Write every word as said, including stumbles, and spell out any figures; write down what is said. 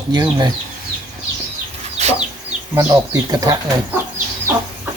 เยิ้มเลย มันออกติดกระทะเลย